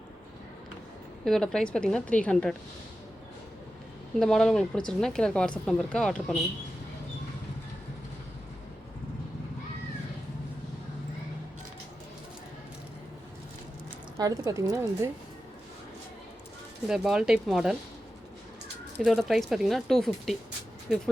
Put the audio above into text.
இதோட ப்ரைஸ் பார்த்திங்கன்னா 300. இந்த மாடல் உங்களுக்கு பிடிச்சிருக்குன்னா கீழே இருக்க வாட்ஸ்அப் நம்பருக்கு ஆர்டர் பண்ணுங்கள். அடுத்து பார்த்திங்கன்னா வந்து இந்த பால் டைப் மாடல். இதோட ப்ரைஸ் பார்த்திங்கன்னா 250. இது.